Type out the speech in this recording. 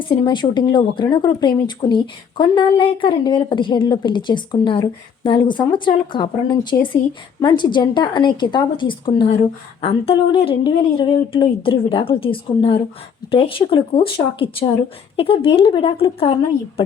Cinema షూటింగ్లో ఒకరినొకరు ప్రేమించుకుని కొన్నాళ్ళయ్యాక 2017లో పెళ్లి చేసుకున్నారు. 4 సంవత్సరాలు కాపురం చేసి మంచి జంట అనే కితాబు తీసుకున్నారు. అంతలోనే 2021లో ఇద్దరు విడాకులు తీసుకున్నారు. ప్రేక్షకులకు షాక్ ఇచ్చారు. ఇక వీళ్ళ విడాకులకు కారణం ఇప్పటికీ.